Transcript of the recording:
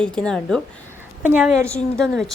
ഇരിക്കുന്ന കണ്ടു. അപ്പം ഞാൻ വിചാരിച്ചു ഇതൊന്ന് വെച്ച്.